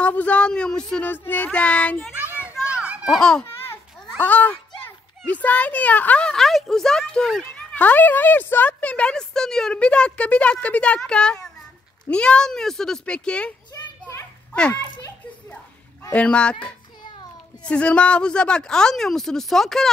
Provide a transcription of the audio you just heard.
Havuza almıyormuşsunuz. Neden? Aa. Aa. Bir saniye. Aa, ay uzak dur. Hayır hayır, su atmayın, ben ıslanıyorum. Bir dakika, bir dakika, bir dakika. Niye almıyorsunuz peki? Heh. Irmak. Siz Irmak'ı havuza bak almıyor musunuz? Son karar.